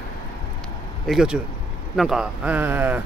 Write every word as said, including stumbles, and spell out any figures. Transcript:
営業中。なんか、えー。